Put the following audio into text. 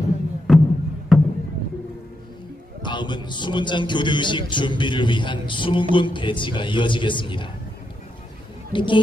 다음은 수문장 교대의식 준비를 위한 수문군 배치가 이어지겠습니다.